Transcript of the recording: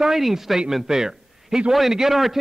Exciting statement there. He's wanting to get our attention.